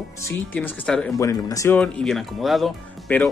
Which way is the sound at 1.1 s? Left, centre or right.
Centre.